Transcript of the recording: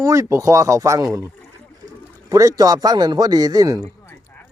ย ปลาค่อเข้าฝั่งพุ้น ผู้ใดจอบฝั่งนั้นพอดีตินั่น